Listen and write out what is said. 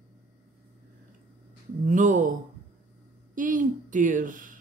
No